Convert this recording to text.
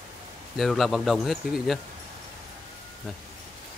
Đều được làm bằng đồng hết quý vị nhé. Đây.